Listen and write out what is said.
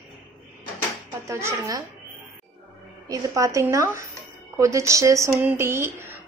பற்ற வச்சுருங்க. இது பார்த்திங்கன்னா கொதிச்சு சுண்டி.